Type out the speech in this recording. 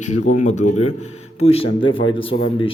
Çocuk olmadığı oluyor. Bu işlemde faydası olan bir